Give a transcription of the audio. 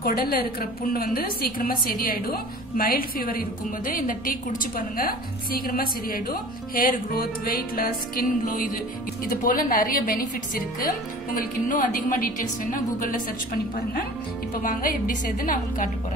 குடல்ல இருக்கிற புண்ணு வந்து சீக்கிரமா சரியாயிடும். மைல்டு ஃபீவர் இருக்கும்போது இந்த டீ குடிச்சு பாருங்க, சீக்கிரமா சரியாயிடும். Hair growth, weight loss, skin glow, இது போல நிறைய பெனிஃபிட்ஸ் இருக்கு. உங்களுக்கு இன்னும் அதிகமா டீட்டெயில்ஸ் வேணா கூகுள்ல சர்ச் பண்ணி பாருங்க. இப்போ வாங்க எப்படி செய்யுது நான் உங்களுக்கு காட்ட போறேன்.